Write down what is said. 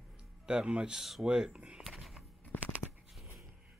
That much sweat.